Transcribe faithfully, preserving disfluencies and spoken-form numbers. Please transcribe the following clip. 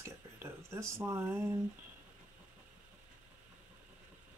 Get rid of this line.